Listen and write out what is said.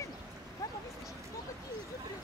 Kako misliš, koliko ti izutri?